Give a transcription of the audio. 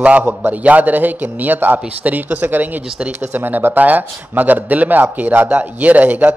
अल्लाहु अकबर। याद रहे कि नियत आप इस तरीके से करेंगे जिस तरीके से मैंने बताया, मगर दिल में आपके इरादा ये रहेगा।